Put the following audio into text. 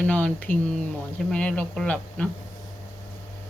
นอนพิงหมอนใช่ไหมแล้วเราก็หลับเนาะ